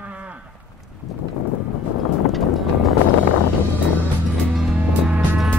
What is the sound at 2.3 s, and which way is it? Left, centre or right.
Music, centre.